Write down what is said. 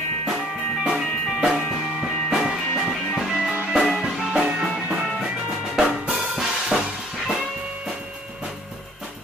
(no speech)